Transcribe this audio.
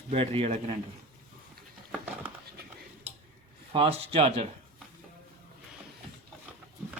Battery والا grinder, fast charger.